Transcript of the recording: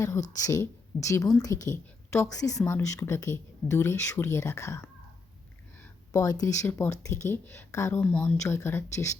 হচ্ছে জীবন থেকে টক্সিক মানুষগুলোকে দূরে সরিয়ে রাখা। 35-এর পর থেকে কারো মন জয় করার চেষ্টা।